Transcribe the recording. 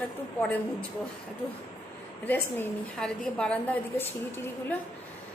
একটু পরে মুছবো, একটু রেস্ট নিয়ে নি। আর এদিকে বারান্দা, এদিকে সিঁড়ি টিড়িগুলো।